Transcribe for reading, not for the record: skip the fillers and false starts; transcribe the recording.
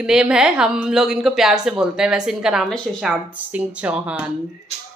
Name है, हम लोग इनको प्यार से बोलते हैं, वैसे इनका नाम है सुशांत सिंह चौहान।